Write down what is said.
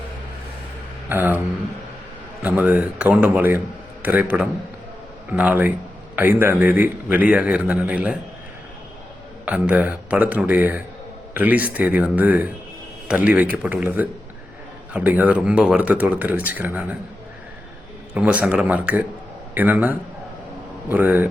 நமது கவுண்டம்பாளையம் திரைப்படம் நாளை 5ஆம் தேதி வெளியாக இருந்த நிலையில் அந்த படத்தினுடைய ரிலீஸ் தேதி வந்து தள்ளி வைக்கப்பட்டுள்ளது அப்படிங்கிறத ரொம்ப வருத்தத்தோடு தெரிவிச்சுக்கிறேன். நான் ரொம்ப சங்கடமாக இருக்குது. என்னென்னா, ஒரு